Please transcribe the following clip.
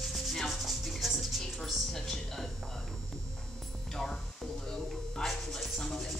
Now, because the paper is such a dark blue, I can let some of it